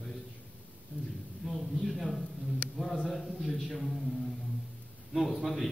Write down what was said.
То есть Ну, нижняя в два раза уже, чем. Ну, смотри.